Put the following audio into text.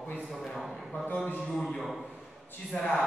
Questo fenomeno. Il 14 luglio ci sarà